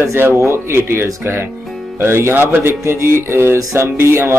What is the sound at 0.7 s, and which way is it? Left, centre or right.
Speech, right.